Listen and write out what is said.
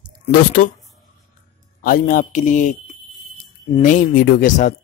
दोस्तों, आज मैं आपके लिए एक नई वीडियो के साथ।